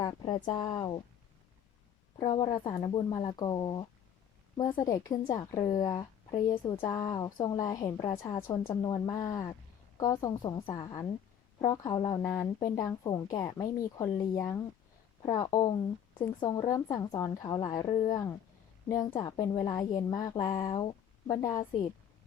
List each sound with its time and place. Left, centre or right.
0.0 s speech: centre
2.3 s speech: centre